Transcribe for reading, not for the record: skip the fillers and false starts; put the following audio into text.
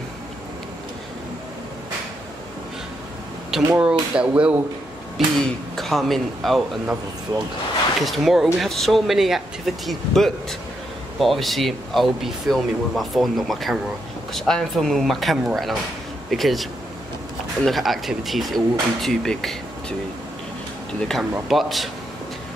Tomorrow there will be coming out another vlog because tomorrow we have so many activities booked. But obviously I'll be filming with my phone, not my camera, because I am filming with my camera right now because on the activities it will be too big to do the camera. But